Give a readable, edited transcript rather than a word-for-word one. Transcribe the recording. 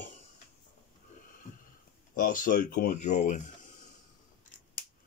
That's how it come at drawing.